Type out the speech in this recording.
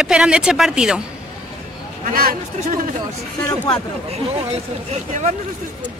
¿Esperan de este partido? Ganar los 3 puntos. 0-4. Llevarnos los 3 puntos.